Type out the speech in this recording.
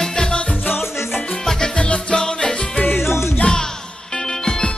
Los chones, pero ya.